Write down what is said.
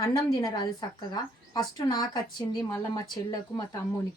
అన్నం తినరాదు చక్కగా. ఫస్ట్ నాకు వచ్చింది, మళ్ళీ మా చెల్లెకు, మా తమ్మునికి.